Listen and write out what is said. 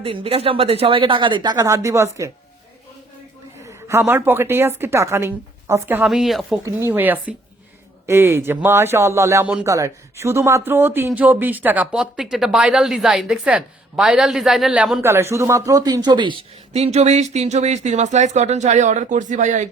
দিন, বিকাশ নাম্বার দিন, সবাইকে টাকা দিই, টাকা ধার দিব আজকে। আমার পকেটেই আজকে টাকা নেই, আজকে আমি ফকিন্নি হয়ে আছি। এই যে মাশাআল্লাহ লেমন কালার, শুধুমাত্র 320 টাকা। প্রত্যেকটা একটা ভাইরাল ডিজাইন, দেখছেন? ভাইরাল ডিজাইনের লেমন কালার, শুধুমাত্র 320, 320, 320। 3 মাস slice cotton sari order করছি ভাইয়া।